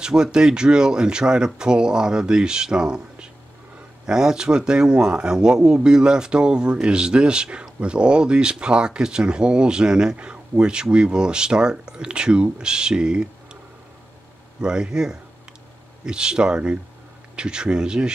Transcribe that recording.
What they drill and try to pull out of these stones. That's what they want. And what will be left over is this with all these pockets and holes in it, which we will start to see right here. It's starting to transition.